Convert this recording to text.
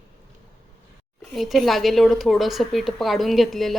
इथे लागेल एवढं थोडंसं पीठ काढून घेतलेलं.